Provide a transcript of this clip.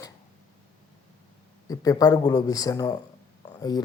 এই পেপারগুলো বিছানো। এই।